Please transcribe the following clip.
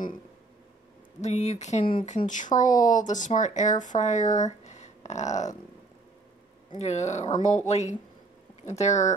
You can control the smart air fryer remotely. There